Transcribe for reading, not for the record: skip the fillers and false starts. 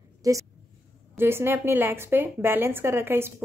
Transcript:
जो इसने अपनी लेग्स पे बैलेंस कर रखा है इस।